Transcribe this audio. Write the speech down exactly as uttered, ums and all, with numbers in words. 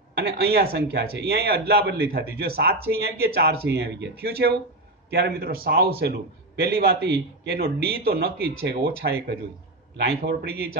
અને અહીંયા સંખ્યા છે, અહીંયા અહીંયા અદલા બદલી થતી. જો સાત છે અહીંયા આવી ગયા, ચાર છે અહીંયા આવી ગયા, થયું છે એવું? ત્યારે મિત્રો સાવ સહેલું. પહેલી વાત એ કે એનો ડી તો નક્કી જ છે કે ઓછા એક જ હોય, એટલે અહીં ખબર પડી ગઈ.